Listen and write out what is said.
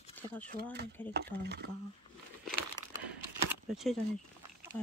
제가 좋아하는 캐릭터니까 며칠 전에.